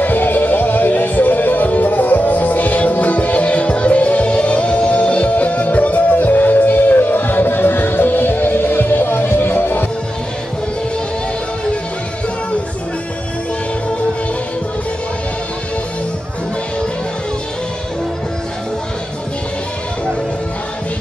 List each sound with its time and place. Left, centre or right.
0.0 s music: left